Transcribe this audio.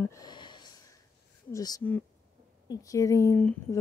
Just getting the